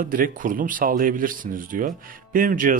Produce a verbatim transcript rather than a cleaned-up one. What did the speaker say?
Direkt kurulum sağlayabilirsiniz diyor. Benim cihazım